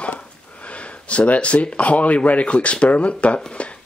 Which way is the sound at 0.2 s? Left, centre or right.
Left.